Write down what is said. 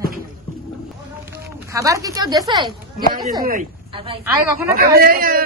খাবার কি কেউ দেশে? আগে কখনো?